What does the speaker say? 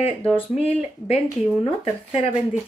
2021, tercera bendición.